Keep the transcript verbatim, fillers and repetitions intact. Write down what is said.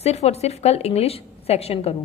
सिर्फ और सिर्फ कल इंग्लिश सेक्शन करूँगी।